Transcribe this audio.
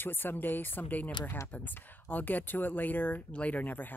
To it someday, someday never happens. I'll get to it later, later never happens.